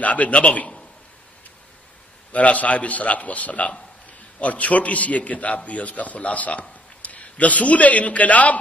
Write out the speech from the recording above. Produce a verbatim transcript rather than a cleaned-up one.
नबवी साहिब सलात वस्सलाम। और छोटी सी एक किताब भी है, उसका खुलासा रसूल इनकलाब।